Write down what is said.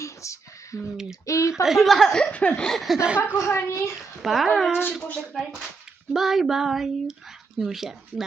I papa, papa, kochani. Pa. Ola, się pożegnaj. Bye bye. Już się.